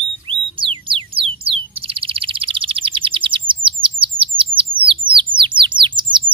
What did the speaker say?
(no speech)